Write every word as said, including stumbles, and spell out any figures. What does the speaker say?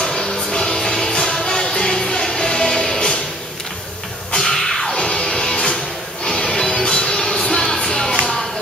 Smile so hard.